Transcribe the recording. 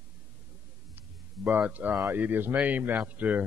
But it is named after